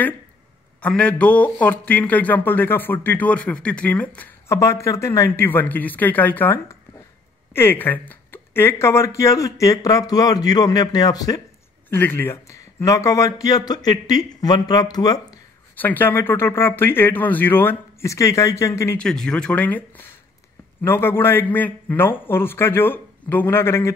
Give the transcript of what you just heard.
हमने 2 और 3 का एग्जाम्पल देखा 42 और 53 में। अब बात करते हैं 91 की, जिसका इकाई का अंक 1 है। तो 1 का वर्ग किया तो 1 प्राप्त हुआ और 0 हमने अपने आप से लिख लिया। 9 का वर्ग किया तो 81 प्राप्त हुआ। संख्या में टोटल प्राप्त हुई 8101। इसके इकाई के अंक के नीचे 0 छोड़ेंगे। 9 का गुणा 1 में 9 और उसका जो 2 गुना करेंगे।